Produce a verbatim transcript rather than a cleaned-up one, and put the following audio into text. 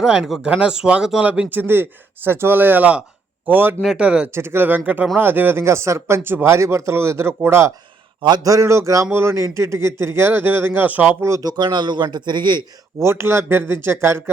ఆయనకు ఘన స్వాగతం లభించింది. సచివాలయాల కోఆర్డినేటర్ చిటికల వెంకటరమణ, అదేవిధంగా సర్పంచ్ భార్య భర్తలు ఇద్దరు కూడా ఆధ్వర్యంలో గ్రామంలోని ఇంటింటికి తిరిగారు. అదేవిధంగా షాపులు, దుకాణాలు వెంట తిరిగి ఓట్లను అభ్యర్థించే కార్యక్రమం.